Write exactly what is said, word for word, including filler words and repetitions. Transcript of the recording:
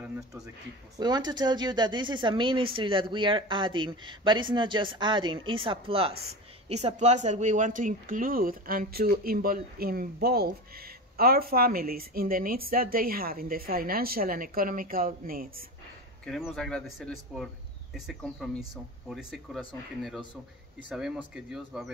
Nuestros equipos. We want to tell you that this is a ministry that we are adding, but it's not just adding, it's a plus. It's a plus that we want to include and to invol- involve our families in the needs that they have, in the financial and economical needs. Queremos agradecerles por ese compromiso, por ese corazón generoso y sabemos que Dios va a ver.